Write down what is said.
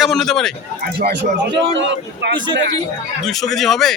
কেমন হতে পারে? 200 কেজি হবে।